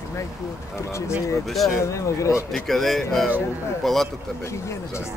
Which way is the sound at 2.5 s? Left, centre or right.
Centre.